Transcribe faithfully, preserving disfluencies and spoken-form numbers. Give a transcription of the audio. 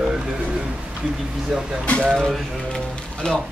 Le, le public visé en termes d'âge? Alors,